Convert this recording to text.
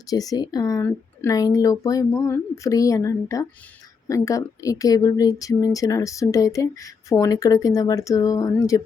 వచ్చేసి 9 లోపు ఏమో ఫ్రీ అని అంట. ఇంకా ఈ కేబుల్ బ్రిడ్జ్ మించి నడుస్తుంటే అయితే ఫోన్ ఎక్కడ కింద పడుతుందో అని చెప్పి.